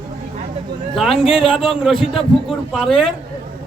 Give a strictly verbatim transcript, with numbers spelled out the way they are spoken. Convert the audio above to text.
জাহাঙ্গীর এবং রশিদা পুকুর পাড়ের।